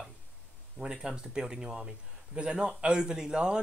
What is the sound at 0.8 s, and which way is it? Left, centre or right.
Speech, centre.